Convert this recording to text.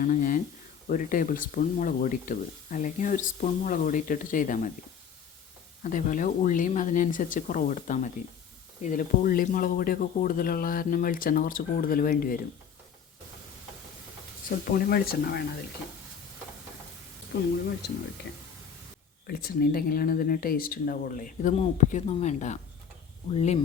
ഞാൻ 1 table spoon മുളക് പൊടി ഇട്ടത്. അല്ലെങ്കിൽ 1 സ്പൂൺ മുളക് പൊടി ഇട്ടിട്ട് ചെയ്താൽ മതി. അതേപോലെ ഉള്ളിയും അതിനനുസരിച്ച് കുറവെടുത്താൽ മതി. ഇതിലിപ്പോൾ ഉള്ളിയും മുളക് പൊടിയൊക്കെ കൂടുതലുള്ള കാരണം വെളിച്ചെണ്ണ കുറച്ച് കൂടുതൽ വേണ്ടി വരും. സ്വല്പം കൂടി വെളിച്ചെണ്ണ വേണം അതിലേക്ക്. സ്പൂൺ കൂടി വെളിച്ചെണ്ണ ഒഴിക്കാം. വെളിച്ചെണ്ണ ഉണ്ടെങ്കിലാണ് ഇതിന് ടേസ്റ്റ് ഉണ്ടാവുള്ളൂ. ഇത് മൂപ്പിക്കൊന്നും വേണ്ട. ഉള്ളിയും.